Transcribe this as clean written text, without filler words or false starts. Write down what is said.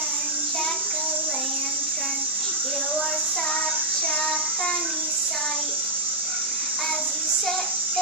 Jack-o'-lantern, you are such a funny sight. As you sit